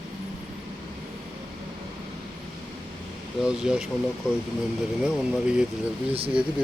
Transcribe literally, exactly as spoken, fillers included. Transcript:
Biraz yaş mama koydum önlerine. Onları yediler. Birisi yedi,